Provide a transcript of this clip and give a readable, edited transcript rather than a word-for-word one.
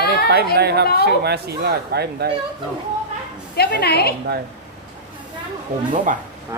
อันนี้ไปมันได้ครับ ซื้อมา 400 ไปมันได้ เนาะ เดี๋ยวไปไหน ไปมันได้ ผมลบอ่ะ